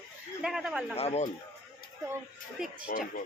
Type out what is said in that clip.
দেখাতে পারলাম না। বল। তো দেখছি, চল।